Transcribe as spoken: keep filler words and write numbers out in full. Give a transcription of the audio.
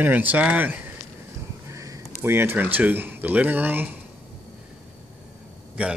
Enter inside, we enter into the living room. Got a